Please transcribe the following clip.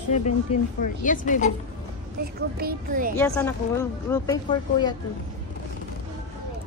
17 for... Yes, baby. Let's go pay for it. Yes, anak ko. We'll pay for kuya too.